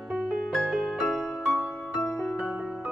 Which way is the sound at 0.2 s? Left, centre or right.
Centre.